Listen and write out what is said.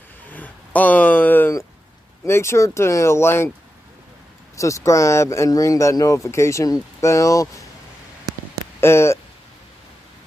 Make sure to like, subscribe, and ring that notification bell.